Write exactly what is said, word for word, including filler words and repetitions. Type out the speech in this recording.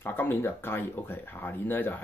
啊，今年就雞，OK，下年咧就係。